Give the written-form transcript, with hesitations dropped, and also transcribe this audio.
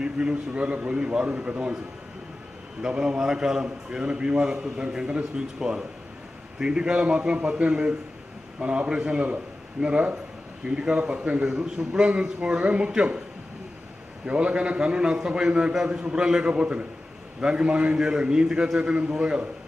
బీపీలు షుగర్ల గోళీలు వాడు పెద్ద మనిషి. దబన వానకాలం ఏదైనా బీమారు వస్తుంది, దానికి వెంటనే చూపించుకోవాలి. తిండికాడ మాత్రం పత్తేం లేదు మన ఆపరేషన్లలో, విన్నారా? తిండికాడ పత్తేం లేదు, శుభ్రంగా ఉంచుకోవడమే ముఖ్యం. ఎవరికైనా కన్ను నష్టపోయిందంటే అది శుభ్రం లేకపోతేనే, దానికి మనం ఏం చేయలేము. నీ ఇంటికి వచ్చి అయితే నేను చూడగల.